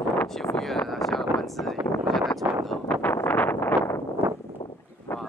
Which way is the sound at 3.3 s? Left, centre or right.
Left.